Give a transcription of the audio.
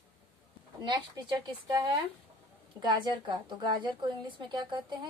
Next picture किसका है? गाजर का। तो गाजर को इंग्लिश में क्या कहते हैं?